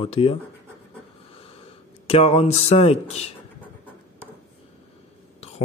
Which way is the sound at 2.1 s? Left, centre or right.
Left.